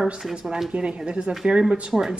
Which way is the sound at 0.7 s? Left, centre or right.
Right.